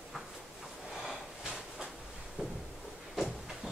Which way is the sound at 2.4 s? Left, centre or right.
Centre.